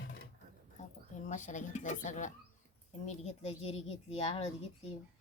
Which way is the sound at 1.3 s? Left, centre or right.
Left.